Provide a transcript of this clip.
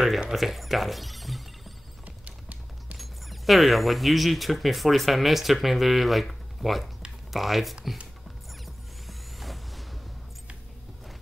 We go. Okay, got it. There we go. What usually took me 45 minutes took me literally like, what, 5?